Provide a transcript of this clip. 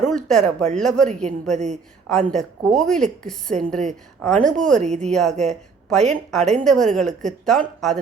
அருள் தர வல்லவர் என்பது அந்த கோவிலுக்கு சென்று அனுபவ ரீதியாக பயன் அடைந்தவர்களுக்குத்தான்.